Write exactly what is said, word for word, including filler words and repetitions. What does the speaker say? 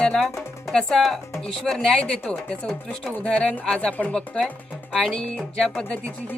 त्याला कसा ईश्वर न्याय देतो त्याचं उत्कृष्ट उदाहरण आज आपण बघतोय आणि ज्या पद्धतीची ही.